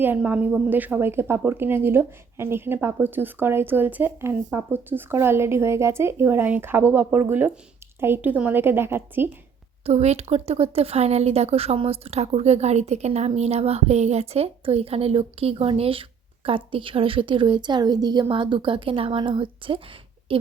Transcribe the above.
And মামি আমাদের সবাইকে পাঁপড় কিনে দিল। অ্যান্ড এখানে পাঁপড় চুজ করাই চলছে। And papad choose করা অলরেডি হয়ে গেছে, এবার আমি খাবো পাঁপড়গুলো, তাই একটু তোমাদেরকে দেখাচ্ছি। তো ওয়েট করতে করতে ফাইনালি দেখো সমস্ত ঠাকুরকে গাড়ি থেকে নামিয়ে নেওয়া হয়ে গেছে। তো এখানে লক্ষ্মী, গণেশ, কার্তিক, সরস্বতী রয়েছে, আর ওইদিকে মা দুর্গাকে নামানো হচ্ছে।